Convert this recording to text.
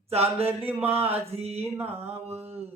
चालली माझी नाव.